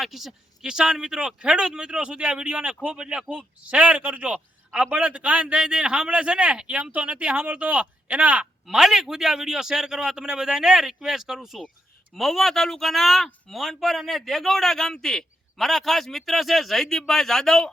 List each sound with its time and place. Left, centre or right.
0.0 s a man's voice: centre; by 3.2 s right
3.2 s a man's voice: right
8.6 s a man's voice: centre
12.1 s speech: centre